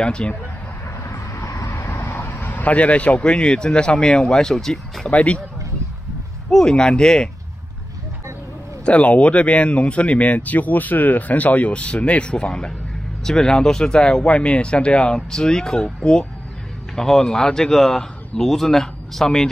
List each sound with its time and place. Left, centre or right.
0.0 s speech: centre
1.0 s vehicle: left
1.9 s a sound: left
2.2 s speech: left; by 5.1 s centre
5.1 s speech: left
6.5 s speech: centre
8.8 s speech: left